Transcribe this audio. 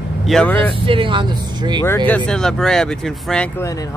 Yeah, we're just sitting on the street. We're just in La Brea between Franklin and